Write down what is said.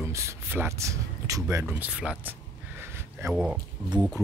Flat, two bedrooms flat ɛwɔ Buokrom.